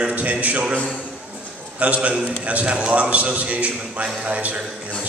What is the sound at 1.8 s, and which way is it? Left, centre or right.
A man's voice, right.